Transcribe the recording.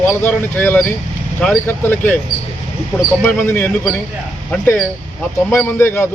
వాళ్ళ ద్వారానే చేయాలని కార్యకర్తలకే ఇప్పుడు 90 మందిని ఎన్నుకొని, అంటే ఆ 90 మందే కాదు.